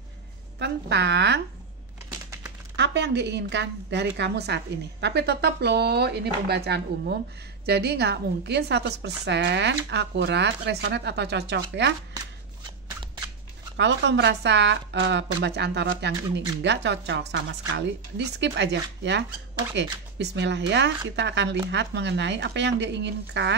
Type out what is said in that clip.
Tentang apa yang diinginkan dari kamu saat ini. Tapi tetap loh, ini pembacaan umum. Jadi nggak mungkin 100% akurat, resonate atau cocok ya. Kalau kamu merasa pembacaan tarot yang ini nggak cocok sama sekali, di skip aja ya. Oke, bismillah ya. Kita akan lihat mengenai apa yang dia inginkan.